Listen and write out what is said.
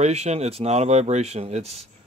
It's not a vibration. It's